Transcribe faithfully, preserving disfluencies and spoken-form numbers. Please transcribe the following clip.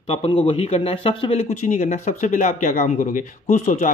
तो अपन को वही करना है। सबसे पहले कुछ ही नहीं करना है। सबसे पहले आप क्या काम करोगे, खुद सोचो।